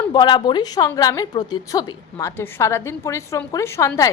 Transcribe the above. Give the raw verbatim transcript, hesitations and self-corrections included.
বরাবরই সংগ্রামের প্রতিচ্ছবি। মাঠে সারাদিন পরিশ্রম করে সন্ধ্যায়।